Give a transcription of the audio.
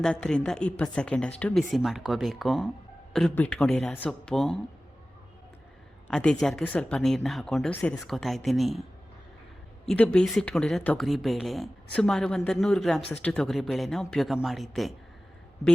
10ರಿಂದ 20 ಸೆಕೆಂಡಷ್ಟು ಬಿಸಿ ಮಾಡ್ಕೋಬೇಕು. ರುಬ್ಬಿಟ್ಕೊಂಡಿರೋ ಸೊಪ್ಪು ಅದೇ ಜಾರ್ಗೆ ಸ್ವಲ್ಪ ನೀರನ್ನ ಹಾಕ್ಕೊಂಡು ಸೇರಿಸ್ಕೋತಾ ಇದ್ದೀನಿ. ಇದು ಬೇಯಿಸಿಟ್ಕೊಂಡಿರೋ ತೊಗರಿ ಬೇಳೆ ಸುಮಾರು ಒಂದು 100 ಗ್ರಾಮ್ಸಷ್ಟು ತೊಗರಿ ಬೇಳೆನ ಉಪಯೋಗ ಮಾಡಿದ್ದೆ.